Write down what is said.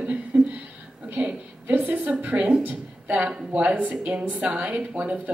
Okay, this is a print that was inside one of